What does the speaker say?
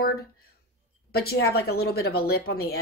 But you have like a little bit of a lip on the